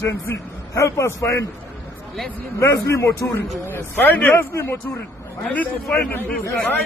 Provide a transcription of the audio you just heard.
Gen Z, help us find Leslie Moturi. Find Leslie Moturi. We need to find him, this guy.